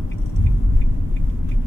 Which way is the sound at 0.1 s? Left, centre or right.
Left.